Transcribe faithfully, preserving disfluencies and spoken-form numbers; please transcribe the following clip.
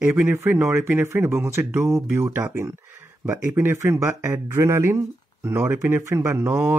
Epinephrine, নর epinephrine এবং হচ্ছে ডোবিউটামিন, বা এপিনেফ্রিন বা অ্যাড্রেনালিন, নর এপিনেফ্রিন বা নর।